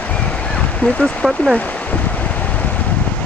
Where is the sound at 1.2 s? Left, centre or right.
Centre.